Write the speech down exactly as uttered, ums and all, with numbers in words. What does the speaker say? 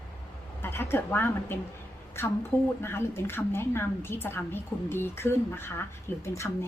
แต่ถ้าเกิดว่ามันเป็นคำพูดนะคะ หรือเป็นคำแนะนำที่จะทำให้คุณดีขึ้นนะคะ หรือเป็นคำแนะ